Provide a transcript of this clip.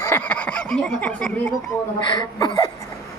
Hindi, nakasombrero ko, nakapalok mo.